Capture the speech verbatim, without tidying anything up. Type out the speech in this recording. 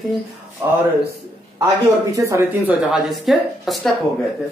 थी और आगे और पीछे साढ़े तीन सौ जहाज इसके स्टक हो गए थे।